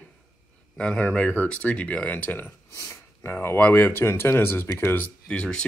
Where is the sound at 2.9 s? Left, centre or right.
Left.